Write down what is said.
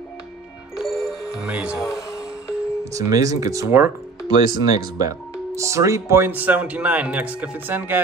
Amazing. It's amazing, it's work. Place the next bet. 3.79 next coefficient, guys.